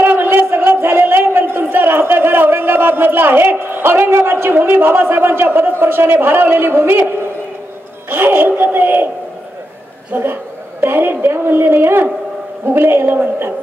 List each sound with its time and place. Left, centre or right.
0.0 s a sound: right
4.3 s a woman's voice: right
10.1 s a woman's voice: right